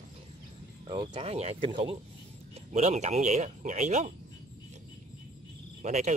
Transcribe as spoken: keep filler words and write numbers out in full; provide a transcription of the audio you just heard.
Rồi cá nhại kinh khủng. Bữa đó mình cầm như vậy đó, nhại lắm. Ở đây cái.